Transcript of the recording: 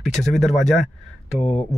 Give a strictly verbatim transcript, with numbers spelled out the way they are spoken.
पीछे से भी दरवाज़ा है तो।